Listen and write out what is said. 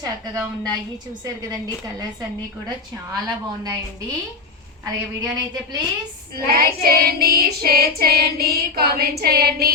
చక్కగా ఉన్నాయి. చూసారు కదండి, కలర్స్ అన్ని కూడా చాలా బాగున్నాయండి. అలాగే వీడియోని అయితే ప్లీజ్ లైక్ చేయండి, షేర్ చేయండి, కామెంట్ చేయండి.